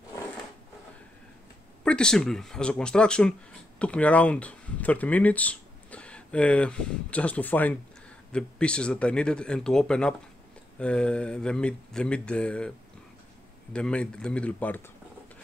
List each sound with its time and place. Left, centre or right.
1.9 s speech: centre
13.7 s speech: centre